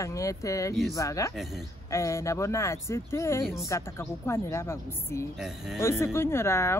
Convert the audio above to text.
Ang'ete ribaga. Nabo nachete ngataka gokwanera Abagusii. Oise konyora.